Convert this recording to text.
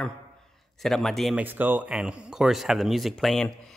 Set up my DMXGo and of course have the music playing.